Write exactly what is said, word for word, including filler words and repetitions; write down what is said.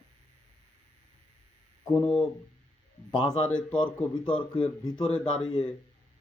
কোনো বাজারে তর্ক বিতর্কের ভিতরে দাঁড়িয়ে।